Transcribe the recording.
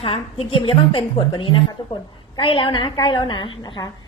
คะจริงๆมันจะต้องเต็มขวดกว่านี้นะคะ ทุกคนใกล้แล้วนะใกล้แล้วนะนะคะ